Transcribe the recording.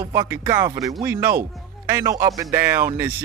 Fucking confident. We know. Ain't no up and down this